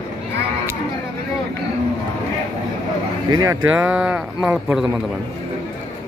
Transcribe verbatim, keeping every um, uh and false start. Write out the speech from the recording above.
Ini ada Malbor teman-teman.